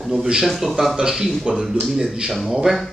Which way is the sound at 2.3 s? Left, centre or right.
Centre.